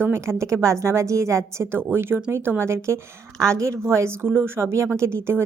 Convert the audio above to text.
এখান থেকে বাজনা বাজিয়ে যাচ্ছে, তো ওই জন্যই তোমাদেরকে আগের ভয়েসগুলো সবই আমাকে দিতে হচ্ছে।